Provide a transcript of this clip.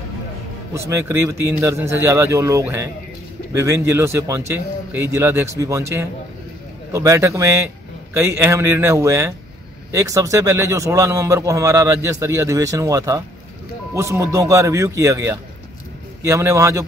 उसमें करीब 3 दर्जन से ज़्यादा जो लोग हैं विभिन्न जिलों से पहुंचे, कई जिलाध्यक्ष भी पहुंचे हैं। तो बैठक में कई अहम निर्णय हुए हैं। एक सबसे पहले जो 16 नवंबर को हमारा राज्य स्तरीय अधिवेशन हुआ था, उस मुद्दों का रिव्यू किया गया कि हमने वहाँ जो।